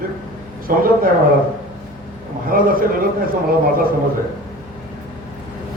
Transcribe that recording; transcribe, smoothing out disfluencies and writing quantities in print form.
समजत नाही महाराज. महाराज असे रडत नाही असं मला माझा समज आहे.